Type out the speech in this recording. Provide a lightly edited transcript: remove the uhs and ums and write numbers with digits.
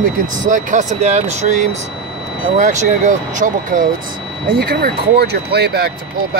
We can select custom DAB streams, and we're actually going to go trouble codes. And you can record your playback to pull back.